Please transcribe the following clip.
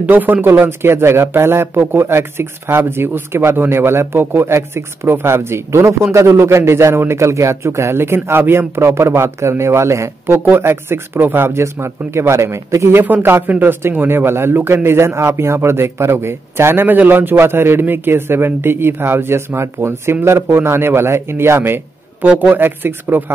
दो फोन को लॉन्च किया जाएगा। पहला है Poco X6 5G, उसके बाद होने वाला है Poco X6 Pro 5G। दोनों फोन का जो look and design वो निकल के आ चुका है, लेकिन अभी हम प्रॉपर बात करने वाले हैं Poco X6 Pro 5G smartphone के बारे में। देखिए ये फोन काफी इंटरेस्टिंग होने वाला है। Look and design आप यहाँ पर देख पाओगे। चाइना में जो लॉन्च हुआ था Redmi K70e 5G smartphone, similar phone आने वाला है इंडिया में Poco X6 Pro।